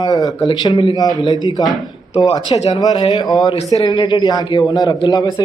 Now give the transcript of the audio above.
Collection मिलेगा विलायती का। तो अच्छे जानवर है और इससे रिलेटेड यहाँ के ओनर अब्दुल्ला भाई से।